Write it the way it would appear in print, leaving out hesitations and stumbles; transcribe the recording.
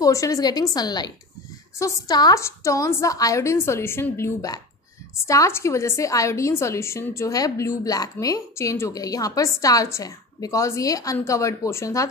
Portion is getting sunlight. So starch turns the iodine solution blue black. Starch की वजह से iodine solution जो है blue black में चेंज हो गया। यहाँ पर स्टार्च है because ये अनकवर्ड पोर्शन था।